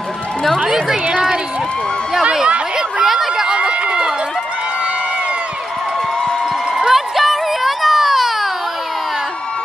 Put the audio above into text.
No music, guys. Rihanna get a uniform? Yeah, wait. When did Rihanna get on the floor? Let's go, Rihanna!